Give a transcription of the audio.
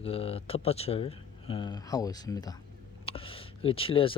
텃밭을 하고 있습니다. 그 칠레에서.